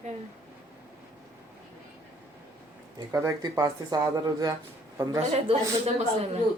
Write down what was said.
एखादा एक ती 5 ते 6 हजार रुपया 15 2 रुपयाचा मसाला.